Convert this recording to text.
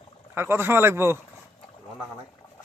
আর কত সময় লাগবো? ঘন্টা খানেক।